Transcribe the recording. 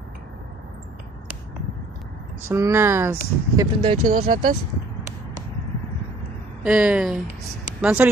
Son unas G38 dos ratas. Van solitas.